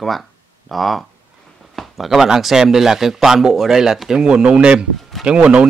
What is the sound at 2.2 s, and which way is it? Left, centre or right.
Speech, centre.